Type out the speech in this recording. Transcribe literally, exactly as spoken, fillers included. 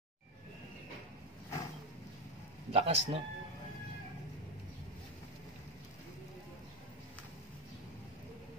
Lakas, no?